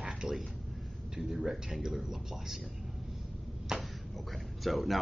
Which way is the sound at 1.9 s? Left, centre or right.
Centre.